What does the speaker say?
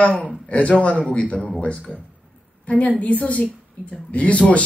애정하는 곡이 있다면 뭐가 있을까요? 단연 네 소식이죠. 네 소식.